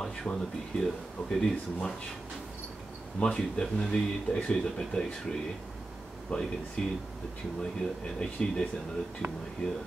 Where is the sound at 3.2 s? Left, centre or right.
Centre.